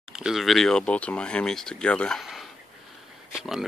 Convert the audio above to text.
Here's a video of both of my Hemis together. It's my new